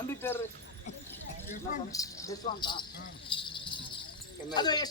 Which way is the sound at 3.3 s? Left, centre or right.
Centre.